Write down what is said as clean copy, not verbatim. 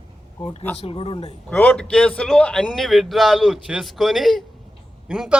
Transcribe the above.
Court కేసులు కూడా ఉన్నాయి. కోర్టు కేసులు అన్ని విడ్రాలు చేసుకొని ఇంత.